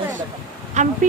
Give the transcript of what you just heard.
আমি।